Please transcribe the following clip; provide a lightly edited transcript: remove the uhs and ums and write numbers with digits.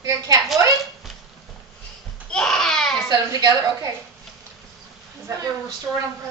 You got Catboy? Yeah. You set them together? Okay. Is that where we're storing them?